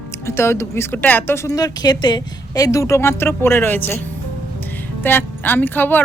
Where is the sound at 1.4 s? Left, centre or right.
Left.